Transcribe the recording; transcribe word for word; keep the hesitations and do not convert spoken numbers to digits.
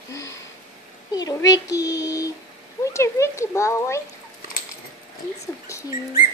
Little Ricky. Where's your Ricky boy? He's so cute.